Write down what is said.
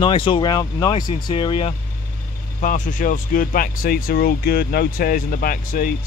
Nice all round, nice interior. Partial shelf's good, back seats are all good, no tears in the back seats.